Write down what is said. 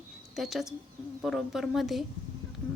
त्याच्याच बरोबरमध्ये.